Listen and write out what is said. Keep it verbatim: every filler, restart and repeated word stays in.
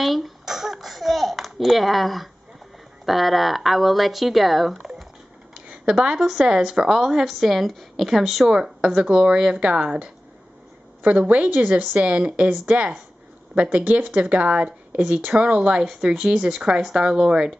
Yeah. But uh, I will let you go. The Bible says, "For all have sinned and come short of the glory of God. For the wages of sin is death, but the gift of God is eternal life through Jesus Christ our Lord."